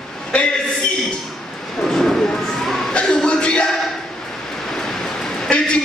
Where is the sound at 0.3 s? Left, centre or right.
Centre.